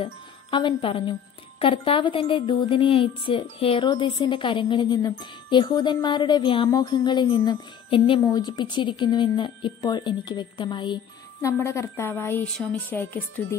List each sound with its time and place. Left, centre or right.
0.0 s a woman's voice: centre